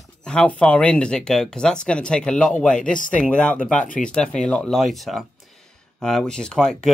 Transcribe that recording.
How far in does it go? Because that's going to take a lot of weight. This thing without the battery is definitely a lot lighter, which is quite good.